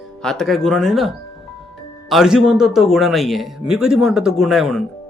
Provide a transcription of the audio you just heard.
हा तर काही गुन्हा नाही ना. अर्जुन म्हणतो तो गुन्हा नाहीये, मी कधी म्हणतो तो गुन्हा आहे म्हणून.